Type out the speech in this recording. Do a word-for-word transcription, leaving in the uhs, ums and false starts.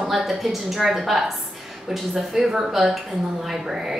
Let the Pigeon Drive the Bus, which is a favorite book in the library.